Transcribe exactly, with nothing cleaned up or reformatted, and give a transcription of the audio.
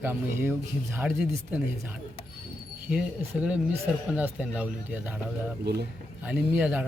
काम हे हे झाड जे दिसतं ना, हे झाड हे सगळे मी सरपंच असताना लावले होते या झाडाला. बोला. आणि मी या झाडा.